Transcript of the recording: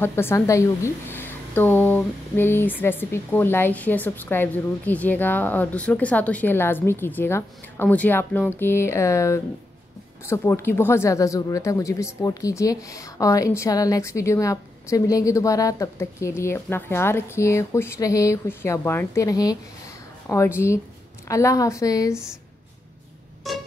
पसंद आई होगी। तो मेरी इस रेसिपी को like, share, subscribe ज़रूर कीजिएगा और दूसरों के साथ तो शेयर लाजमी कीजिएगा। और मुझे आप लोगों के सपोर्ट की बहुत ज़्यादा ज़रूरत है, मुझे भी सपोर्ट कीजिए। और इंशाल्लाह नेक्स्ट वीडियो में आपसे मिलेंगे दोबारा। तब तक के लिए अपना ख्याल रखिए, खुश रहे, खुशियाँ बांटते रहें। और जी अल्लाह हाफिज़।